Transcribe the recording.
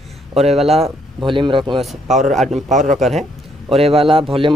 और ये वाला volume power rocker है और ये वाला वॉल्यूम।